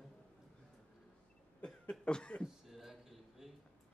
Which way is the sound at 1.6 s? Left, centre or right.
Left.